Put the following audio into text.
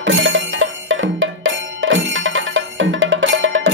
(no speech)